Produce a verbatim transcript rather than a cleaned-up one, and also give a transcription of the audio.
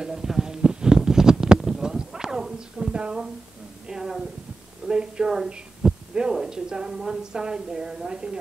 At a time. Mountains come down, and Lake George Village is on one side there, and I think.